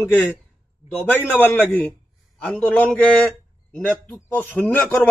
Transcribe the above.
କେ ଦବେଇ ନେବାର୍ ଲାଗି, ଆନ୍ଦୋଳନକେ ନେତୃତ୍ୱ ଶୂନ୍ୟ କରବା।